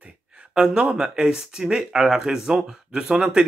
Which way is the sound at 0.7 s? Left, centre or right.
Right.